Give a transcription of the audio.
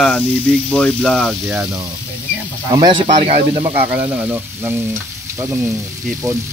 Ni Big Boy Vlog, yan oh. Mamaya si paring Alvin naman kakana ng ano, ng hipon.